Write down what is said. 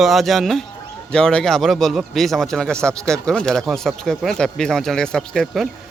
আজ আর নয়, যাওয়ার আগে আবারও বলবো, প্লিজ আমার চ্যানেলকে সাবস্ক্রাইব করবেন। যারা এখন সাবস্ক্রাইব করেন তারা প্লিজ আমার চ্যানেলকে সাবস্ক্রাইব করুন।